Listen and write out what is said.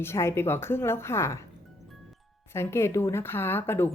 ชัยไปกว่าครึ่งแล้วค่ะ สังเกตดูนะคะ กระดูก